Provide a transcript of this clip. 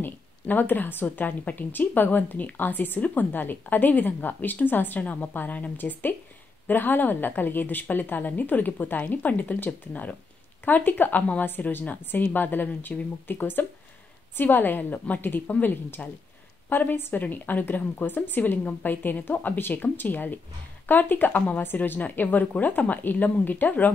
నవగ్రహ సూత్రాన్ని పఠించి భగవంతుని ఆశీస్సులు పొందాలి. అదేవిధంగా విష్ణు సహస్రనామ పారాయణం చేస్తే గ్రహాల వల్ల కలిగే దుష్ఫలితాలన్నీ తొలగిపోతాయని పండితులు చెబుతున్నారు. కార్తీక అమావాస్య రోజున శని బాధల నుంచి విముక్తి కోసం శివాలయాల్లో మట్టి దీపం వెలిగించాలి. పరమేశ్వరుని అనుగ్రహం కోసం శివలింగంపై తేనెతో అభిషేకం చేయాలి. కార్తీక అమావాస్య రోజున ఎవ్వరు కూడా తమ ఇళ్ల ముంగిట